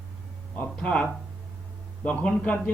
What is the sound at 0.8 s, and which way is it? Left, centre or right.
Speech, centre.